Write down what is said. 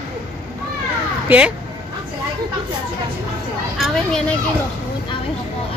Piye? Aweh ngene iki lho, Bun, aweh apa?